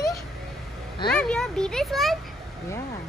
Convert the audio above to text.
Mom, you want to be this one? Yeah.